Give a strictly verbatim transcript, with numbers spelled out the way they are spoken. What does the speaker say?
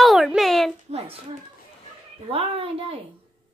Sword, man. My sword. Why aren't I dying?